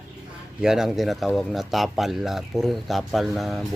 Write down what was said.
Yan ang tinatawag na tapal, puro tapal na.